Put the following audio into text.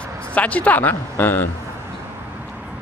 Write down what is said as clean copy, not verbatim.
싸지도 않아.